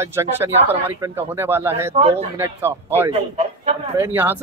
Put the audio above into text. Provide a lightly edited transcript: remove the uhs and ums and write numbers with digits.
Junction. यहाँ पर हमारी ट्रेन का होने वाला है 2 मिनट का हॉल्ट। ट्रेन यहाँ से।